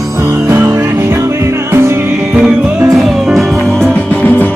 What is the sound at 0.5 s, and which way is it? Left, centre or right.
Music, right.